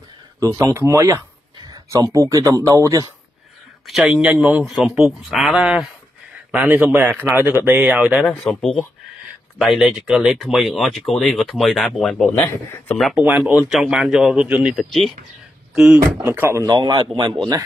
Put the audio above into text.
គ្រឿងសង់ថ្មីសំពូកគេតំដូរទៀតខ្ចីញញហ្មងសំពូកស្អាតណាឡាននេះសំបីអាខ្នើយទៅក៏ដេឲ្យដែរណាសំពូកដៃលេខចកលេខថ្មីទាំងអស់ចកោនេះក៏ថ្មីដែរពុកម៉ែបងប្អូនណាសម្រាប់ពុកម៉ែបងប្អូនចង់បានយករថយន្តនេះទៅជិះគឺមិនខកបំណងឡើយពុកម៉ែបងប្អូនណា។